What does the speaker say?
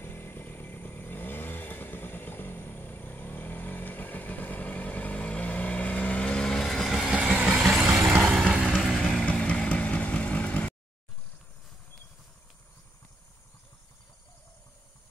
(no speech)